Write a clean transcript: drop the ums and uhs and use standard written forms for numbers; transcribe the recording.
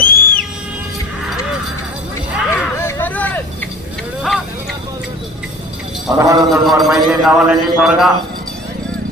16వ జత వారు బయలుదేరి రావాలండి త్వరగా.